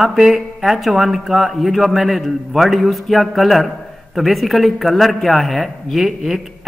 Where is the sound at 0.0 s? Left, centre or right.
Centre.